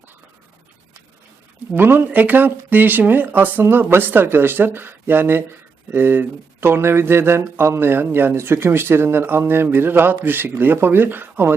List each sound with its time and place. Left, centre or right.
1.7 s speech: right